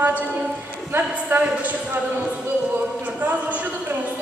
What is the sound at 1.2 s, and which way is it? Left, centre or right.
Speech, right.